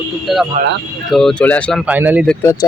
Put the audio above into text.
70 টাকা ভাড়া। তো চলে আসলাম ফাইনালি, দেখতে পাচ্ছ।